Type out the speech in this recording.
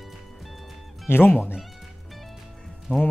色もね、ノー